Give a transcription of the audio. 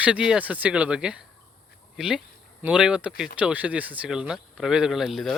ಔಷಧೀಯ ಸಸ್ಯಗಳ ಬಗ್ಗೆ ಇಲ್ಲಿ 150ಕ್ಕೂ ಹೆಚ್ಚು ಔಷಧೀಯ ಸಸ್ಯಗಳನ್ನ ಪ್ರಭೇದಗಳನ್ನ ಇಲ್ಲಿದ್ದಾವೆ.